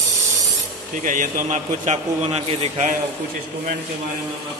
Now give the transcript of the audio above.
ठीक है, ये तो हम आपको चाकू बना के दिखाए और कुछ इंस्ट्रूमेंट के बारे में हम।